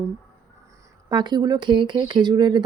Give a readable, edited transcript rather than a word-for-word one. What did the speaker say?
পাখিগুলো খেয়ে খেয়ে খেজুরের।